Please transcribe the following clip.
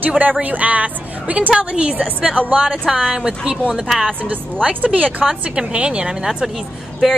Do whatever you ask. We can tell that he's spent a lot of time with people in the past and just likes to be a constant companion. I mean, that's what he's very